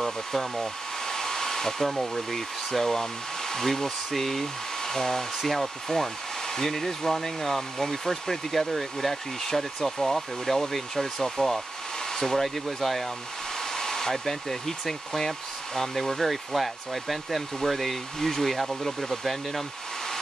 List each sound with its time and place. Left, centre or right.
0.0 s hair dryer: centre
12.6 s speech: centre
13.7 s hair dryer: centre
18.9 s speech: centre